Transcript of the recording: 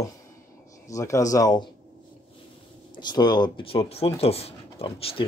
Заказал. Стоило 500 фунтов, там 4.